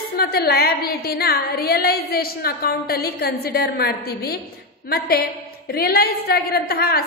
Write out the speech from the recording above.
ಮತ್ತು ಲಯಬಿಲಿಟಿನ ರಿಯಲೈಸೇಷನ್ ಅಕೌಂಟಲ್ಲಿ ಕನ್ಸಿಡರ್ ಮಾಡ್ತೀವಿ. ಮತ್ತು ರಿಯಲೈಸ್ಡ್ ಆಗಿರೋಂತಹ.